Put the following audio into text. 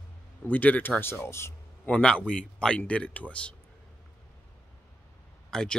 We did it to ourselves. Well, not we. Biden did it to us. I just